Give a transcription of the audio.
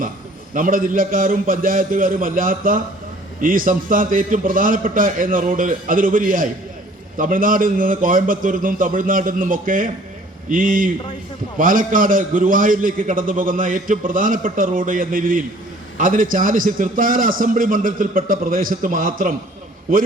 നമ്മുടെ ജില്ലക്കാരും പഞ്ചായത്തുകാരും അല്ലാത്ത ഈ സംസ്ഥാനത്തെ ഏറ്റവും പ്രധാനപ്പെട്ട എന്ന റോഡ്, അതിലുപരിയായി തമിഴ്നാട്ടിൽ നിന്ന്, കോയമ്പത്തൂരിൽ നിന്നും തമിഴ്നാട്ടിൽ നിന്നുമൊക്കെ ഈ പാലക്കാട് ഗുരുവായൂരിലേക്ക് കടന്നു പോകുന്ന ഏറ്റവും പ്രധാനപ്പെട്ട റോഡ് എന്ന രീതിയിൽ അതിന് ചാലിശ്ശേരി തൃത്താല അസംബ്ലി മണ്ഡലത്തിൽപ്പെട്ട പ്രദേശത്ത് മാത്രം ഒരു